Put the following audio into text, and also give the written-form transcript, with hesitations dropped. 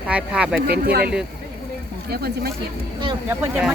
ถ่ายภาพไว้เป็นที่ระลึก เดี๋ยวคนจะมาเก็บ เดี๋ยวเพิ่นจะมา